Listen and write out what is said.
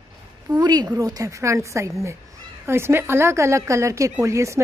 पूरी ग्रोथ है front side में। और इसमें अलग अलग कलर के कोलियस में।